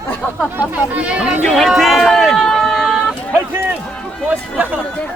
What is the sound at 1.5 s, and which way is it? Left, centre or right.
Speech, centre.